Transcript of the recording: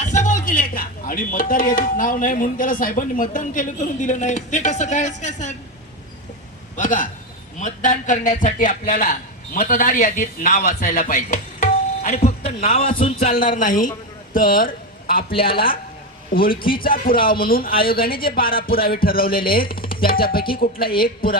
असं बोलतील का? आणि मतदार यादीत नाव नाही म्हणून त्याला साहेबांनी मतदान केलं करून दिलं नाही, ते कसं काय? कसं काय साहेब? बघा, मतदान करण्यासाठी आपल्याला मतदार यादीत नाव असायला पाहिजे आणि फक्त नाव असून चालणार नाही, तर आपल्याला ओळखीचा पुरावा म्हणून आयोगाने जे 12 पुरावे ठरवलेले आहेत त्याच्यापैकी कुठला एक पुरावा.